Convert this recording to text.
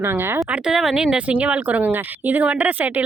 நாங்கள். அடுத்ததாக வந்து இந்த சிங்கவால் குரங்குங்க. இதுக்கு பண்ணுற சேட்டையில்.